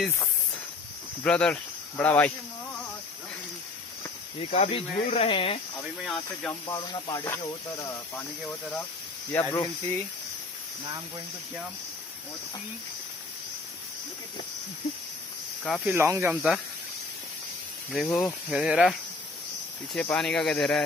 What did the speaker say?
इस ब्रदर बड़ा भाई ये काफी झूल रहे हैं। अभी मैं यहाँ से जंप मारूंगा पहाड़ी के वो तरफ, पानी के वो तरफ। या bro. See, now I'm going to jump. See, look at this. काफी लॉन्ग जंप था। देखो गधेरा, पीछे पानी का गधेरा है।